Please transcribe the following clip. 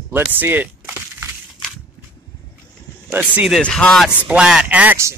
Let's see it. Let's see this hot splat action.